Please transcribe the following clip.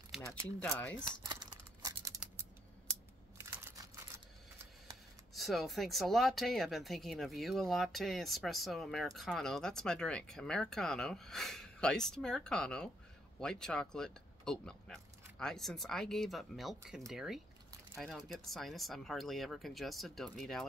Matching dies. So thanks Alatte. I've been thinking of you, Alatte Espresso Americano. That's my drink. Americano, iced Americano, white chocolate, oat milk. Now, since I gave up milk and dairy, I don't get sinus. I'm hardly ever congested. Don't need allergies.